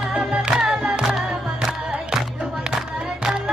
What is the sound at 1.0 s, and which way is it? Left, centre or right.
Music, centre.